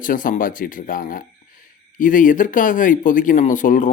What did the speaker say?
லட்சம் சம்பாதிச்சிட்டு இருக்காங்க. இதை எதற்காக இப்போதைக்கு நம்ம சொல்கிறோம்?